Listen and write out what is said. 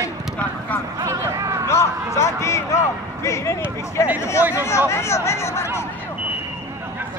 Calma, calma. No, Santi, no, qui. I need the boys on top.